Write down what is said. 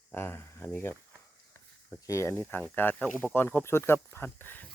อันนี้ครับ โอเค อันนี้ถังก๊าซครับ อุปกรณ์ครบชุดครับพัน